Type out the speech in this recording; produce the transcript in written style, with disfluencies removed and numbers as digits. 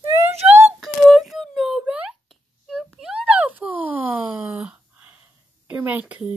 You're so cute, you know that? You're beautiful. They're my.